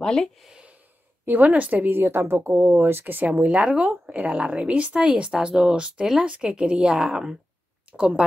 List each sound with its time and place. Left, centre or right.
0.0 s speech: centre
1.2 s a woman's voice: right
1.9 s speech: right
3.3 s speech: right
4.9 s a woman's voice: right